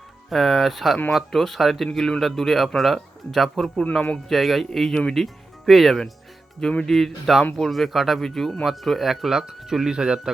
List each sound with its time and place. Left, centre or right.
0.3 s a man's voice: centre
1.9 s a man's voice: centre
4.9 s speech: centre
5.2 s a man's voice: centre
9.3 s speech: centre